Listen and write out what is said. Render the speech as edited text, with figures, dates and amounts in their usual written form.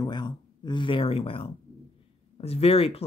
Well, very well. I was very